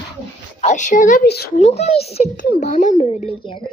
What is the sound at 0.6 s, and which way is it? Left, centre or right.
Speech, left.